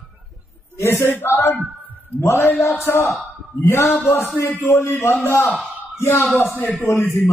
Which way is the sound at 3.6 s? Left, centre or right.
Left.